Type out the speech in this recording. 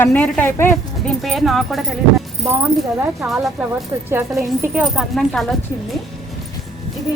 పన్నీరు టైపే, దీని పేరు నాకు కూడా తెలియదు. బాగుంది కదా, చాలా ఫ్లవర్స్ వచ్చి అసలు ఇంటికే ఒక అందం కలొచ్చింది. ఇది.